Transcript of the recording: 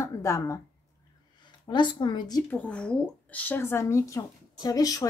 d'âme. Voilà ce qu'on me dit pour vous, chers amis qui avaient choisi.